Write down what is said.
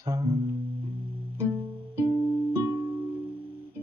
Time.